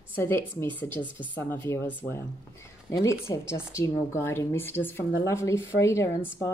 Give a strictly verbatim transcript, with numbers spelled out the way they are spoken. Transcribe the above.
So that's messages for some of you as well. Now let's have just general guiding messages from the lovely Frida inspired.